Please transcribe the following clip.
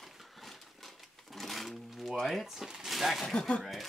What? That can't be right.